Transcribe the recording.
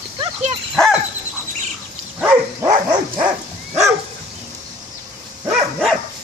Koek hier.